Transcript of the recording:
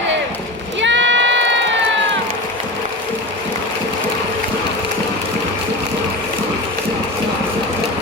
Ya!